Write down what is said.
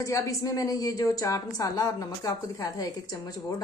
जी अब इसमें मैंने ये जो चाट मसाला और नमक आपको दिखाया था एक एक चम्मच वो।